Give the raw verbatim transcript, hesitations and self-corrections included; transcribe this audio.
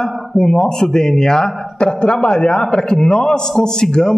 O nosso D N A para trabalhar para que nós consigamos.